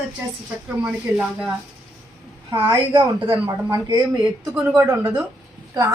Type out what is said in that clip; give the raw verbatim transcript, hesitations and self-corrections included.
వచ్చేసి చక్కగా మనకి ఇలాగా హాయిగా ఉంటుంది అనమాట. మనకి ఏమి ఎత్తుకుని కూడా ఉండదు. క్లాత్.